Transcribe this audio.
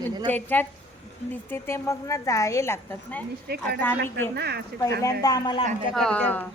त्याच्यात नुसते ते मग ना जाळे लागतात ना. आता आम्ही पहिल्यांदा आम्हाला आमच्याकडच्या.